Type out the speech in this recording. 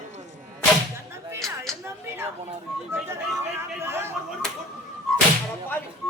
என் தம்பிடா, என் தம்பிடா. அட பாவி.